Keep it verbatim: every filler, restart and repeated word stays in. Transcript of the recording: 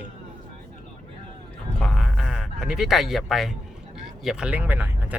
ขวา อ่า คราวนี้พี่ไก่เหยียบไป เหยียบคันเร่งไปหน่อย มันจะ